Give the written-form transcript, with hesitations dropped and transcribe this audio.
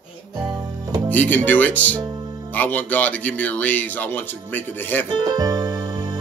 Amen. He can do it. I want God to give me a raise. I want to make it to heaven.